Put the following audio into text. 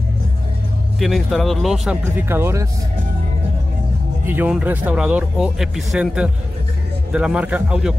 Tiene instalados los amplificadores y un restaurador o epicenter de la marca Audio.